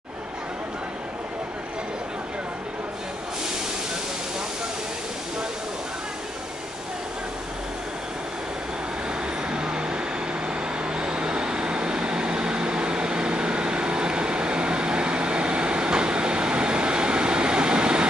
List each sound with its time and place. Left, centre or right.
9.5 s vehicle: right